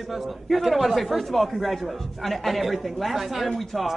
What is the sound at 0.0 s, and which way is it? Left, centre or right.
Speech, centre.